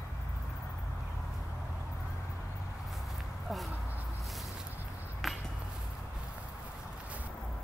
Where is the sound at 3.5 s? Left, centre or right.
Centre.